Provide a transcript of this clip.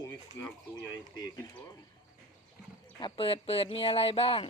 มีน้ำปูใหญ่เตะกินพร้อม อ่ะเปิดเปิดมีอะไรบ้าง